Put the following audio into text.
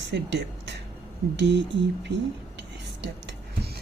Depth, DEPTH, depth.